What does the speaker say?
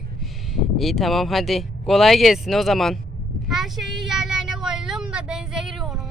İyi tamam hadi. Kolay gelsin o zaman. Her şeyi yerlerine koydum da denize giriyorum.